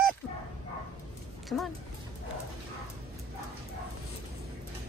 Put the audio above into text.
Come on.